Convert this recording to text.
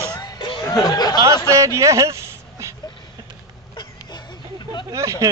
I said yes.